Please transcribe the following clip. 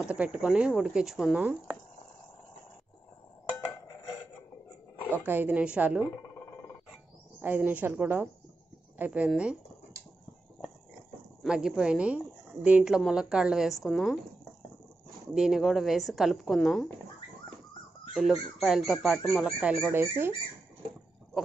మూత పెట్టుకొని ఉడికించుకుందాం ఒక 5 నిమిషాలు. 5 నిమిషాలు కూడా అయిపోయింది, మగ్గిపోయినాయి. దీంట్లో ములక్కాడలు వేసుకుందాం. దీన్ని కూడా వేసి కలుపుకుందాం. ఉల్లిపాయలతో పాటు ములక్కాయలు కూడా వేసి.